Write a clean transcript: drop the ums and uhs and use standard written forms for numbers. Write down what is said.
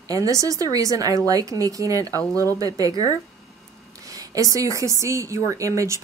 And this is the reason I like making it a little bit bigger, is so you can see your image.